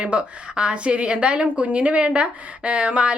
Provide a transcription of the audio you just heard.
പറയുമ്പോൾ ആ ശരി, എന്തായാലും കുഞ്ഞിന് വേണ്ട മാല.